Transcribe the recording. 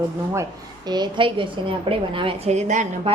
રોજનો હોય એ થઈ ગયો છે ને આપણે બનાવ્યા છે જે દાળ ભાત.